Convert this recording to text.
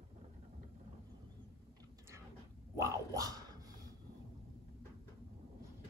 Wow.